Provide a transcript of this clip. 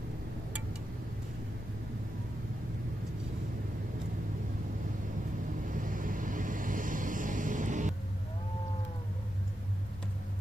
(no speech)